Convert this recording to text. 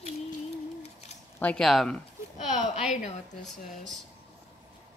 Like, Oh, I know what this is.